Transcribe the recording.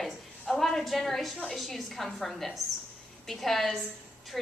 A lot of generational issues come from this because